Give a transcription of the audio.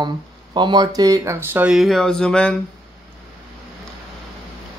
One more date, I can show you here. I'll zoom in.